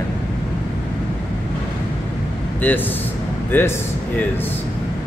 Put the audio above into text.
This is